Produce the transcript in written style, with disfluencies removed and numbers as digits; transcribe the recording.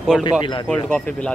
Cold coffee पिला।